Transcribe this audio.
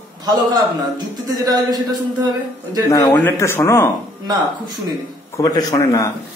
ভালো খারাপ না, যুক্তিতে যেটা আসবে সেটা শুনতে হবে। না, অন্যেরটা শোনো? না, খুব শুনিনি। খুব একটা শোনে না।